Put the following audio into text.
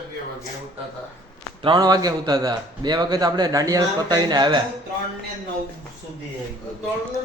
2 વાગે ઉઠતા હતા. 3 વાગે ઉતા હતા. 2 વાગે તો આપણે દાંડિયા પતાવીને આવ્યા. 3:09 સુધી આવી ગયો. 3.